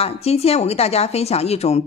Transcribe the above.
今天我给大家分享一种。